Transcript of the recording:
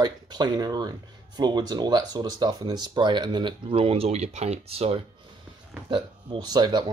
Cleaner and fluids and all that sort of stuff, and then spray it, and then it ruins all your paint. So that will save that one.